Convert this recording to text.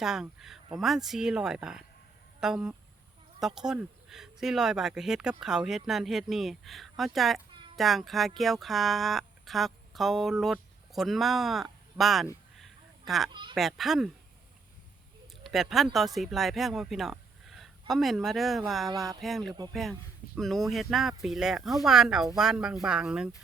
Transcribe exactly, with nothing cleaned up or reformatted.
จ้างประมาณสี่ร้อยบาท ต่อ ต่อคนสี่ร้อยบาทก็เฮ็ดกับข้าวเฮ็ดนั่นเฮ็ดนี่เฮาจ่ายจ้างค่าเกี่ยวค่าค่าเขารถขนมาบ้าน กะแปดพัน แปดพันต่อสิบไร่แพงบ่พี่น้อง คอมเมนต์มาเด้อว่าว่าแพงหรือบ่แพงหนูเฮ็ดนาปีแรกเฮาหว่านเอาหว่านบางๆหนึ่ง